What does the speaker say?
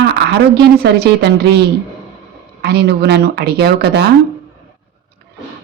ఆరోగ్యాన్ని సరిచేయి తండ్రి అని నువ్వు నన్ను అడిగావు కదా.